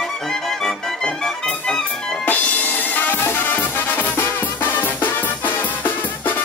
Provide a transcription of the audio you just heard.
(no speech)